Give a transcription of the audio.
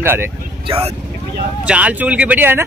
रहे चाल चूल की बढ़िया है ना।